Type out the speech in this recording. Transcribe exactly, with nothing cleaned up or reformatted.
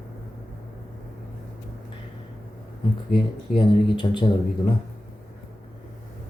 음, 그게, 그게 아니라 이게 전체 넓이구나.